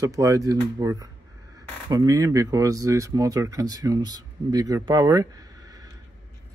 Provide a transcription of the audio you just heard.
Supply didn't work for me because this motor consumes bigger power.